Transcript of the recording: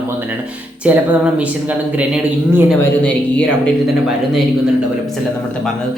സംഭവം തന്നെയാണ്. ചിലപ്പോൾ നമ്മുടെ മിഷൻ ഗണ്ണും ഗ്രനേഡും ഇനി തന്നെ വരുന്നതായിരിക്കും, ഈ ഒരു അപ്ഡേറ്റിൽ തന്നെ വരുന്നതായിരിക്കും എന്നാണ് ഡെവലപ്പേഴ്സ് എല്ലാം നമ്മുടെ പറഞ്ഞത്.